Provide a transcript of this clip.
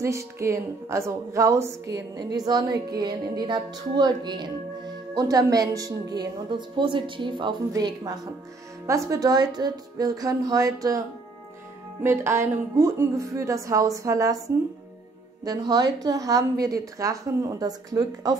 Licht gehen, also rausgehen, in die Sonne gehen, in die Natur gehen, unter Menschen gehen und uns positiv auf den Weg machen. Was bedeutet, wir können heute mit einem guten Gefühl das Haus verlassen, denn heute haben wir die Drachen und das Glück auf